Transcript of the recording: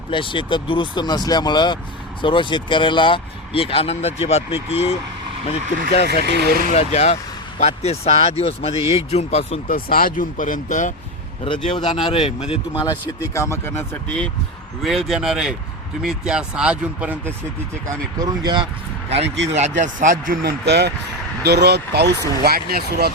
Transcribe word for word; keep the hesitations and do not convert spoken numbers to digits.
आपल्या शेतात दुरुस्त नसल्यामुळं सर्व शेतकऱ्याला एक आनंदाची बातमी की म्हणजे तुमच्यासाठी वरुण राजा पाच ते सहा दिवस, म्हणजे एक जूनपासून तर सहा जूनपर्यंत रजेवर जाणार आहे. म्हणजे तुम्हाला शेती कामं करण्यासाठी वेळ देणार आहे. तुम्ही त्या सहा जूनपर्यंत शेतीचे कामे करून घ्या, कारण की राज्यात सात जूननंतर दररोज पाऊस वाढण्यास सुरुवात.